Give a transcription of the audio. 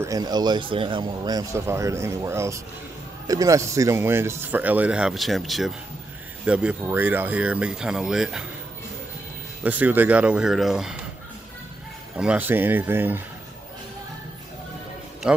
In LA, so they're gonna have more Ram stuff out here than anywhere else. It'd be nice to see them win just for LA to have a championship. There'll be a parade out here, make it kind of lit. Let's see what they got over here though. I'm not seeing anything.